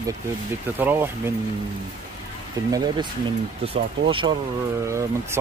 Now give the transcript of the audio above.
بتتراوح في الملابس من 19، من.